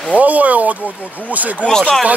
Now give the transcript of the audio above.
Ovo je od Huse gulaš.